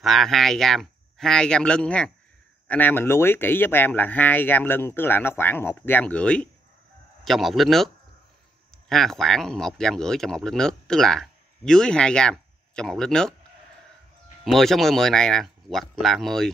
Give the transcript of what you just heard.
Pha 2 gam, 2 gam lưng ha. Anh em mình lưu ý kỹ giúp em là 2 gam lưng, tức là nó khoảng 1,5 gam cho 1 lít nước ha, khoảng 1,5 gam cho 1 lít nước, tức là dưới 2 gam cho 1 lít nước. 10 60 10 này nè, hoặc là 10.